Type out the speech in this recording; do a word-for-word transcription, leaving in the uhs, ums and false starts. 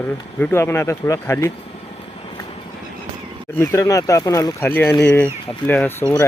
तर भेटू आपण आता थोडा खाली. तर मित्रांनो, आता आपण आलो खाली आणि आपल्या समोर.